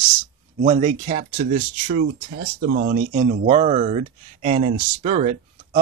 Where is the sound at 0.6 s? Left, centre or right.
Centre.